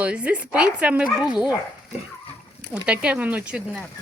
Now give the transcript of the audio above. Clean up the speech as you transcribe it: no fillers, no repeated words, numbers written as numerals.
Зі спицями було. Отаке воно чудне.